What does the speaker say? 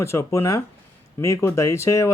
చొప్పున మీకు దయచేయ.